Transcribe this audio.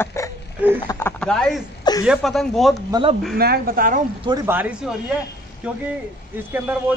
Guys ये पतंग बहुत, मतलब मैं बता रहा हूँ थोड़ी भारी सी हो रही है क्योंकि इसके अंदर वो।